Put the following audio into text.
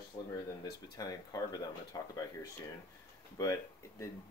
Slimmer than this Bataleon Carver that I'm going to talk about here soon, but the